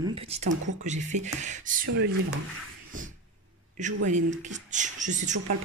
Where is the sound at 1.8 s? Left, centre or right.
Right.